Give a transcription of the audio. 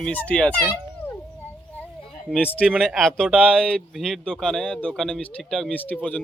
মিষ্টি আছে, মিষ্টি মানে এতটাই ভিড় দোকানে, দোকানে ঠিকঠাক মিষ্টি পর্যন্ত।